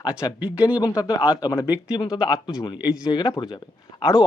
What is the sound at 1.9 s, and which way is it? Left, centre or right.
Speech, left.